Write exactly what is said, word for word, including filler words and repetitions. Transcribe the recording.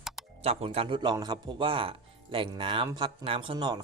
จากผลการทดลองนะครับ พบว่าแหล่งน้ำพักน้ำข้างนอก